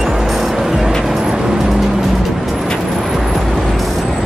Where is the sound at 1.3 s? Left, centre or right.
Right.